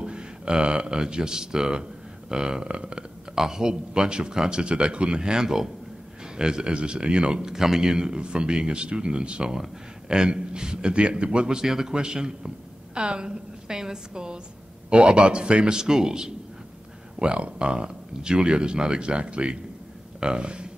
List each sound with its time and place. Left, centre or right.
0.0 s speech: right
3.3 s a man's voice: centre
17.2 s a man's voice: right